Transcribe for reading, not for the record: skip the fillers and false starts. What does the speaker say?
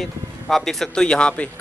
आप देख सकते हो यहाँ पे।